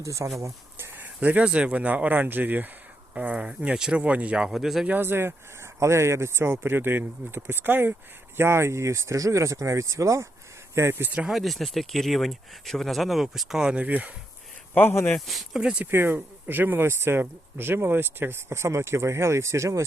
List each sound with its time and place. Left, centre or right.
0.0 s speech: right
0.8 s a sound: right
1.5 s speech: centre
4.4 s speech: centre
4.9 s speech: right
5.8 s speech: right
8.4 s speech: right
10.9 s speech: right
11.3 s speech: centre
13.7 s speech: right
14.7 s speech: left
15.3 s speech: centre
15.6 s speech: centre
15.9 s speech: right